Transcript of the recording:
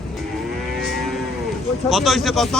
কত হয়েছে? কত?